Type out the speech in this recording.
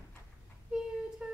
You